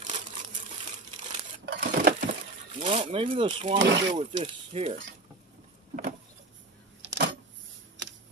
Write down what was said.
Well, maybe the swans go with this here.